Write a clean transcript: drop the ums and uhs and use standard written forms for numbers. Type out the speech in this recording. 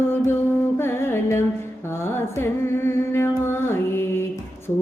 കുതൂഹലം ആസന്നമായി.